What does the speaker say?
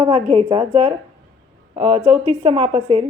भाग घ्यायचा. जर 34चं माप असेल.